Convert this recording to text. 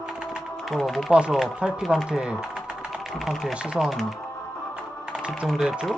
저거 못 봐서 8픽한테 시선 집중됐죠?